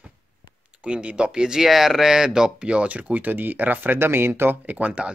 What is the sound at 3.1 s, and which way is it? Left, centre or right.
Speech, right.